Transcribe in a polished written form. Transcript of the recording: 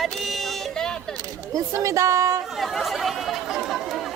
됐습니다.